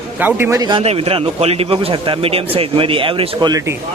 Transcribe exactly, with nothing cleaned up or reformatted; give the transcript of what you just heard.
गावठीमध्ये कांदा आहे मित्रांनो. क्वालिटी बघू शकता, मीडियम साईजमध्ये, ॲव्हरेज क्वालिटी.